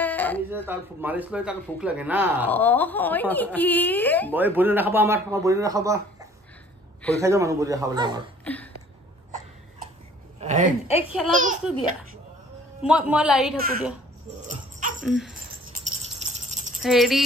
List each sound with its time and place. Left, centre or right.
0.0 s a sound: centre
0.7 s speech: centre
2.5 s speech: centre
4.3 s a man's voice: centre
8.5 s speech: centre
10.4 s a woman's voice: right
11.1 s speech: centre
12.8 s speech: centre
14.5 s dog: right
15.0 s speech: centre
16.2 s rattle: centre
16.8 s speech: centre